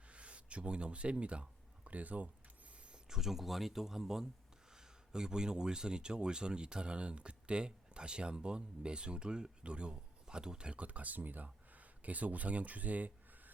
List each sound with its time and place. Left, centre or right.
0.1 s speech: right
3.1 s speech: centre; by 13.5 s right